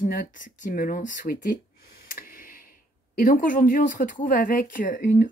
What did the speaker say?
Notes qui me l'ont souhaité. Et donc aujourd'hui, on se retrouve avec une